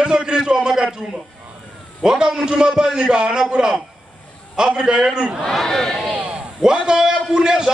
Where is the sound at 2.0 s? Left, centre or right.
Centre.